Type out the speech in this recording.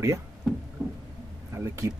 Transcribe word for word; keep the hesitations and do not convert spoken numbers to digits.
Al equipo.